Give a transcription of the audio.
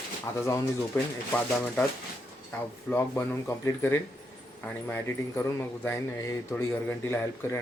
आता जाऊन मी झोपेन एक 5-10 मिनिटात. हा व्लॉग बनवून कंप्लीट करेन आणि मग एडिटिंग करून मग जाईन. हे थोडी घरघंटीला हेल्प करेन.